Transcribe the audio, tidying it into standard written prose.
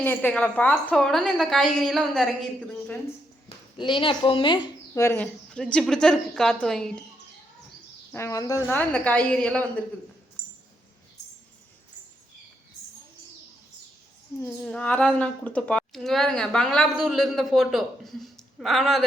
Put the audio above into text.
நேற்று எங்களை பார்த்த உடனே இந்த காய்கறியெல்லாம் வந்து இறங்கி இருக்குதுங்க ஃப்ரெண்ட்ஸ். இல்லைன்னா எப்போவுமே பாருங்க ஃப்ரிட்ஜ் இப்படி தான் இருக்குது, காற்று வாங்கிட்டு. நாங்கள் வந்ததுனால இந்த காய்கறியெல்லாம் வந்துருக்குது. ஆராதனா கொடுத்த இங்கே பாருங்க, பங்களாபுதூரில் இருந்த ஃபோட்டோ. மாமனார்.